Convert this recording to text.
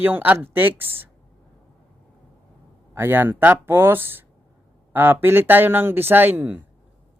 Yung add text. Ayan, tapos pili tayo ng design.